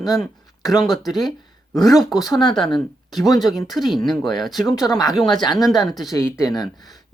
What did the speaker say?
그런 것들이 의롭고 선하다는 기본적인 틀이 있는 거예요. 지금처럼 악용하지 않는다는 뜻이에요. 이때는.